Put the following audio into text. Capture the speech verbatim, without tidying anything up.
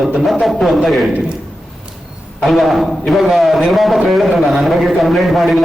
ತಪ್ಪು ಅಂತ ಹೇಳ್ತೀನಿ ಅಲ್ವಾ? ಇವಾಗ ನಿರ್ಮಾಪಕರು ಹೇಳಿದ್ರಲ್ಲ, ನನ್ನ ಬಗ್ಗೆ ಕಂಪ್ಲೇಂಟ್ ಮಾಡಿಲ್ಲ.